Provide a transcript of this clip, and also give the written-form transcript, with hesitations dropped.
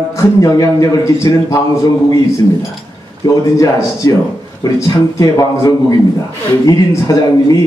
큰 영향력을 끼치는 방송국이 있습니다. 어딘지 아시죠? 우리 창계 방송국입니다. 그 1인 사장님이.